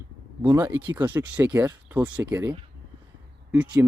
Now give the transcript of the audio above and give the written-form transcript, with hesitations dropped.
Buna 2 kaşık şeker, toz şekeri, 3 yemek